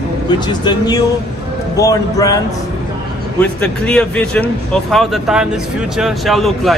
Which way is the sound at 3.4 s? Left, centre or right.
Centre.